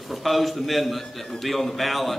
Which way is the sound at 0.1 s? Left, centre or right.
Centre.